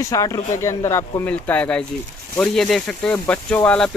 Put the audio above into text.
60 रुपए के अंदर आपको मिलता है गाइस जी। और ये देख सकते हो बच्चों वाला।